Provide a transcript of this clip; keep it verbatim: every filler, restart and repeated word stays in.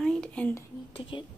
And I need to get